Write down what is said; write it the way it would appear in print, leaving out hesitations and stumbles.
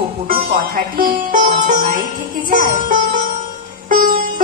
গোপন কথাটি অজানাই থেকে যায়।